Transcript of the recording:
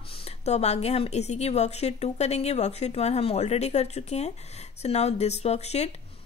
तो अब आगे हम इसी की वर्कशीट 2 करेंगे। वर्कशीट 1 हम ऑलरेडी कर चुके हैं। So now this worksheet.